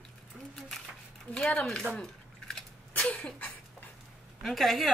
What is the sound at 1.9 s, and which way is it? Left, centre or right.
Drip, centre.